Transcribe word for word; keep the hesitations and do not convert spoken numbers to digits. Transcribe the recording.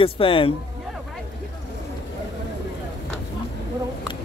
Biggest fan.